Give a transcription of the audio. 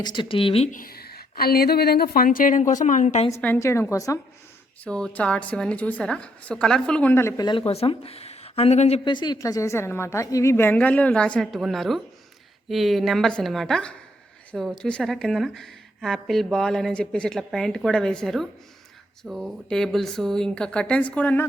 Next TV, వాళ్ళని ఏదో విధంగా ఫన్ చేయడం కోసం, వాళ్ళని టైం స్పెండ్ చేయడం కోసం. సో చార్ట్స్ ఇవన్నీ చూసారా? సో కలర్ఫుల్గా ఉండాలి పిల్లల కోసం, అందుకని చెప్పేసి ఇట్లా చేశారనమాట. ఇవి బెంగాల్లో రాసినట్టుగా ఉన్నారు ఈ నెంబర్స్ అనమాట. సో చూసారా, కిందన యాపిల్ బాల్ అని చెప్పేసి ఇట్లా పెయింట్ కూడా వేశారు. సో టేబుల్స్, ఇంకా కర్టెన్స్ కూడా.